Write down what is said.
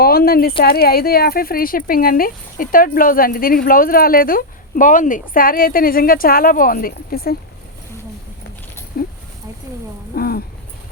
బాగుందండి sari. 550 free shipping అండి. Without blouse అండి. దీనికి బ్లౌజ్ రాలేదు. బాగుంది శారీ అయితే, నిజంగా చాలా బాగుంది. తీసే.